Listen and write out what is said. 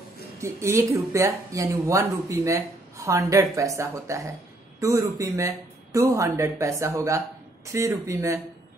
कि 1 रुपया यानी 1 रुपी में 100 पैसा होता है, 2 रुपी में 200 पैसा होगा, 3 रुपी में।